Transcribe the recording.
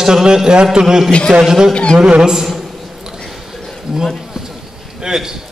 Her türlü ihtiyacını görüyoruz. Evet.